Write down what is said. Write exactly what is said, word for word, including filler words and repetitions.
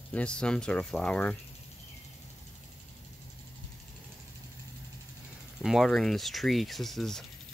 It's some sort of flower. I'm watering this tree because this is